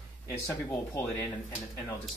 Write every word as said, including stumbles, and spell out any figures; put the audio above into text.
Is some people will pull it in and, and, and they'll just